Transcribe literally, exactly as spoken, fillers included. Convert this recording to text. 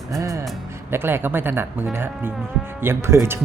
อ่าแรกๆก็ไม่ถนัดมือนะฮะนี่นี่ยังเผลอจะ